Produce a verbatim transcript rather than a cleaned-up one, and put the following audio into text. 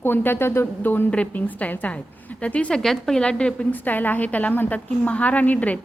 कोणत्या त्या दो दोन ड्रेपिंग स्टाईल्स आहेत? त्यातील सगळ्यात पहिला ड्रेपिंग स्टाईल आहे, त्याला म्हणतात की महाराणी ड्रेप.